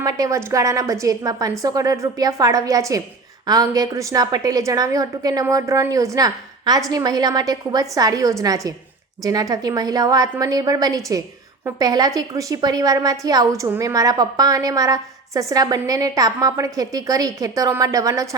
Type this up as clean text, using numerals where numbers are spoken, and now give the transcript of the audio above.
માટે વચગાળાના બજેટમાં 500 કરોડ રૂપિયા ફાળવ્યા છે. આ અંગે કૃષ્ણા પટેલે જણાવ્યું હતું કે નમો ડ્રોન યોજના આજની મહિલા માટે ખૂબ જ સારી યોજના છે, જેના થકી મહિલાઓ આત્મનિર્ભર બની છે. હું પહેલાંથી કૃષિ પરિવારમાંથી આવું છું. મેં મારા પપ્પા અને મારા સસરા બંનેને ટાપમાં પણ ખેતી કરી, ખેતરોમાં દવાનો.